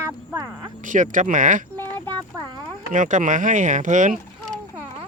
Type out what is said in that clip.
หมา เขียดกับหมา แมวกับหมา แมวกับหมาไห้หาเพิ่น ให้หา